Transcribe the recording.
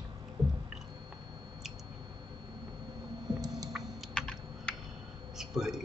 ສະບາຍດີ.